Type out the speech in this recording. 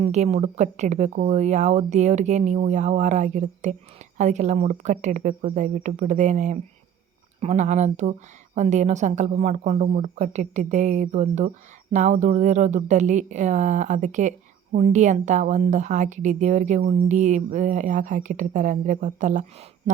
ಮುಡುಪು ಕಟ್ಟಿಡಬೇಕು. ಯಾವ ದೇವರಿಗೆ ನೀವು ಯಾವ ವಾರ ಆಗಿರುತ್ತೆ ಅದಕ್ಕೆಲ್ಲ ಮುಡುಪು ಕಟ್ಟಿಡಬೇಕು. ದಯವಿಟ್ಟು ಬಿಡದೇನೆ. ನಾನಂತೂ ಒಂದೇನೋ ಸಂಕಲ್ಪ ಮಾಡಿಕೊಂಡು ಮುಡುಪು ಕಟ್ಟಿಟ್ಟಿದ್ದೆ. ಇದೊಂದು ನಾವು ದುಡಿದಿರೋ ದುಡ್ಡಲ್ಲಿ ಅದಕ್ಕೆ ಹುಂಡಿ ಅಂತ ಒಂದು ಹಾಕಿಡಿ. ದೇವರಿಗೆ ಹುಂಡಿ ಯಾಕೆ ಹಾಕಿಟ್ಟಿರ್ತಾರೆ ಅಂದರೆ ಗೊತ್ತಲ್ಲ.